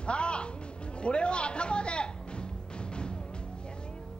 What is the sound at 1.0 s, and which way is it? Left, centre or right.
A man's voice, left.